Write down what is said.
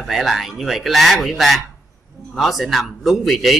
Vẽ lại như vậy cái lá của chúng ta nó sẽ nằm đúng vị trí.